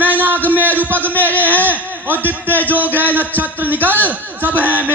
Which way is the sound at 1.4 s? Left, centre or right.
Right.